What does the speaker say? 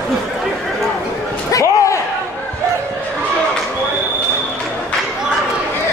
Ball!